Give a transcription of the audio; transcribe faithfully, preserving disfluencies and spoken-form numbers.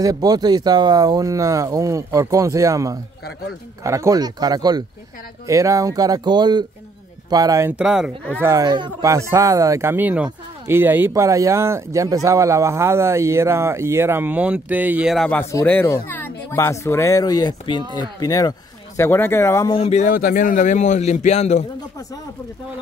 Ese poste y estaba una, un horcón, se llama. Caracol. Caracol, caracol. Era un caracol para entrar, o sea, pasada de camino. Y de ahí para allá ya empezaba la bajada y era, y era monte y era basurero. Basurero y espin, espinero. ¿Se acuerdan que grabamos un video también donde vimos limpiando? Eran dos pasadas porque estaba la